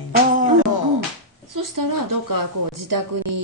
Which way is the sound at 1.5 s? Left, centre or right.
Right.